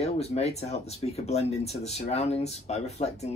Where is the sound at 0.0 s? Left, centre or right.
Left.